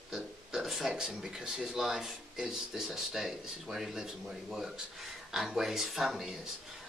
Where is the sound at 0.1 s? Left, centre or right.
Centre.